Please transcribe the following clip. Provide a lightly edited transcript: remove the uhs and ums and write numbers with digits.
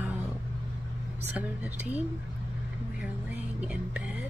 About 7:15, we are laying in bed.